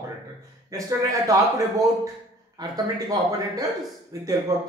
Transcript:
Operator. Yesterday I talked about arithmetic operators with the help of